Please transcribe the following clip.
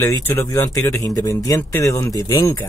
Le he dicho en los videos anteriores, independiente de donde venga.